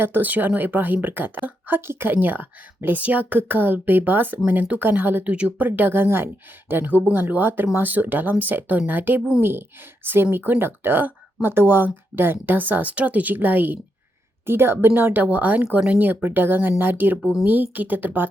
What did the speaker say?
Datuk Seri Anwar Ibrahim berkata, hakikatnya Malaysia kekal bebas menentukan hala tuju perdagangan dan hubungan luar termasuk dalam sektor nadir bumi, semikonduktor, mata wang dan dasar strategik lain. Tidak benar dakwaan kononnya perdagangan nadir bumi kita terbatas.